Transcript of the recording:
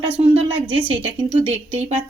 সুন্দর লাগছে সেইটা কিন্তু দেখতেই পাচ্ছি।